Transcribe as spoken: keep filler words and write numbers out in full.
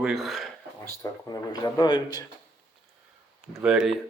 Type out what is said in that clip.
Ось так вони виглядають. Двері.